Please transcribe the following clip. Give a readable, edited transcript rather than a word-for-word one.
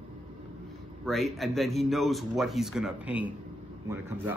Right? And then he knows what he's gonna paint when it comes out.